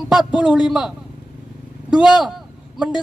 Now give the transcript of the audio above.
45. 2.